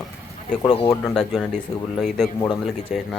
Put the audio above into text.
ఇక్కడ ఒక ఒడ్డు ఉండదు చూడండి ఇసుక ఇదే 300కి ఇచ్చేసిన.